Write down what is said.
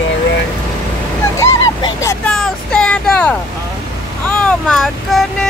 All right. Look at how big that dog stand up. Oh my goodness.